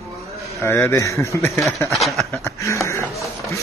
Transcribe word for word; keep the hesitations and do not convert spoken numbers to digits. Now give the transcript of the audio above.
Ayo deh.